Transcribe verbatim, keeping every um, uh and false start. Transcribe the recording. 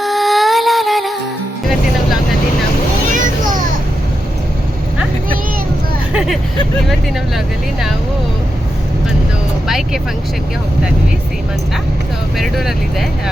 ಇವತ್ತಿನ ವ್ಲಾಗಲ್ಲಿ ನಾವು ಹ? ಇವತ್ತಿನ ವ್ಲಾಗಲ್ಲಿ ನಾವು ಒಂದು ಬೈಕೆ ಫಂಕ್ಷನ್ಗೆ ಹೋಗ್ತಾ ಇದೀವಿ, ಸೀಮಂತ. ಸೊ ಪೆರಡೂರಲ್ಲಿದೆ.